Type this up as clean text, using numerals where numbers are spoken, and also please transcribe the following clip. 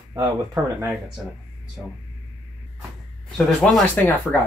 with permanent magnets in it. So there's one last thing I forgot.